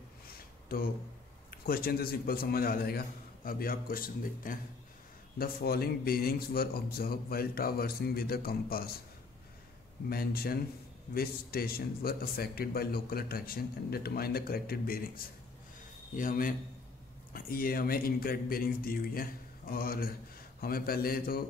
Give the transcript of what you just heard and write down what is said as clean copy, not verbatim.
तो क्वेश्चन से सिंपल समझ आ जाएगा। अभी आप क्वेश्चन देखते हैं। The following bearings were observed while traversing with the compass. Mention which station were affected by local attraction and determine the corrected bearings. ये हमें इनकरेक्ट बेरिंग्स दी हुई है और हमें पहले तो